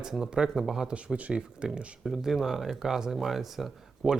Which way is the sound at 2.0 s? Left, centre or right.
Centre.